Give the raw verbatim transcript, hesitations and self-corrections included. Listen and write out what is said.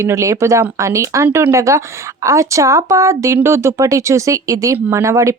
నిన్ను లేపుదాం అని అంటుండగా ఆ చాప దిండు దుప్పటి చూసి ఇది మనవడి.